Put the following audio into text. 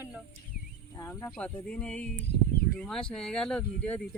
আমরা কতদিন এই 2 মাস হয়ে গেল ভিডিও দিতে।